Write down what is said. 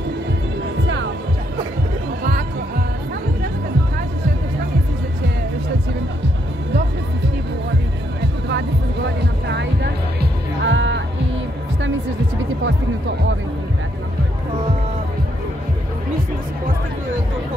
Ćao. Ovako, samo treba da mi kažeš, eto, šta misliš da će dokle se stiglo u ovih, eto, 20 godina Prajda i šta misliš da će biti postignuto ovim konkretno? Pa, mislim da se postiglo toliko.